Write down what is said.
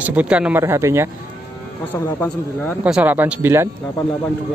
Sebutkan nomor HP-nya. 089 089 882.